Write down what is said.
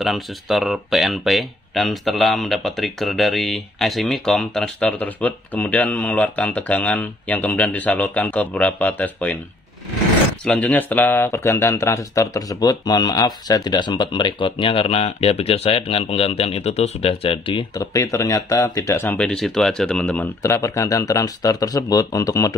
transistor PNP, dan setelah mendapat trigger dari IC Micom, transistor tersebut kemudian mengeluarkan tegangan yang kemudian disalurkan ke beberapa test point. Selanjutnya setelah pergantian transistor tersebut, mohon maaf saya tidak sempat merekodnya karena dia pikir saya dengan penggantian itu tuh sudah jadi, tapi ternyata tidak sampai di situ aja teman-teman. Setelah pergantian transistor tersebut, untuk mode